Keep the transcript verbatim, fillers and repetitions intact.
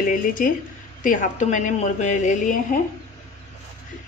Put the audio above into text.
ले लीजिए। तो यहाँ तो मैंने मुरमुरे ले लिए हैं।